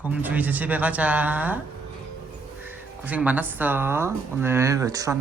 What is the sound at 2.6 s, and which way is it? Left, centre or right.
Speech, centre.